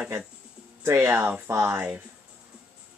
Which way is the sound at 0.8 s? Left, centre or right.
Right.